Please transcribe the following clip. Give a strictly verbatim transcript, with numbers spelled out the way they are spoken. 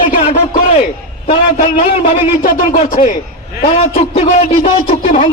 আটক করে তারা তার নানানভাবে নির্যাতন করছে। তারা চুক্তি করে নিজের চুক্তি ভঙ্গ।